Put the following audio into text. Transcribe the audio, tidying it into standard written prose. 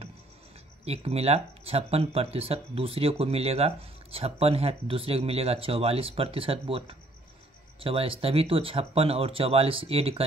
एक मिला 56%, दूसरे को मिलेगा 56 है, दूसरे को मिलेगा 44% वोट, 44। तभी तो 56 और 44 ऐड।